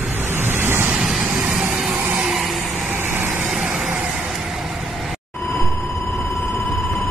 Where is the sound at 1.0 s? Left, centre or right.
Centre.